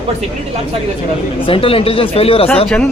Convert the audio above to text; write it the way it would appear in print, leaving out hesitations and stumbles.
But security lapse ಆಗಿದೆ sir ಅಲ್ಲಿ. Central intelligence failure sir.